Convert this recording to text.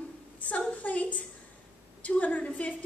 Some plates, 250.